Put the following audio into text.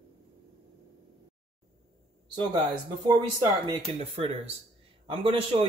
So guys, before we start making the fritters, I'm going to show